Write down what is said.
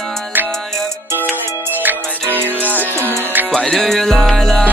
Why do you lie, lie?